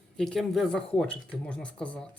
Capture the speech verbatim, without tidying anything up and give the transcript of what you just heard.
Яким ви захочете, можна сказати.